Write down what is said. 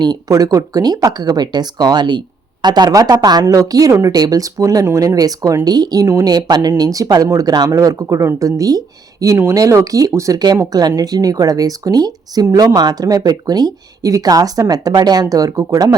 పొడి కొట్టుకుని పక్కకు పెట్టేసుకోవాలి. ఆ తర్వాత పాన్లోకి 2 టేబుల్ స్పూన్ల నూనెను వేసుకోండి. ఈ నూనె 12 నుంచి 13 గ్రాముల వరకు కూడా ఉంటుంది. ఈ నూనెలోకి ఉసిరికాయ ముక్కలన్నింటినీ కూడా వేసుకుని సిమ్లో మాత్రమే పెట్టుకుని ఇవి కాస్త మెత్తబడేంత వరకు కూడా.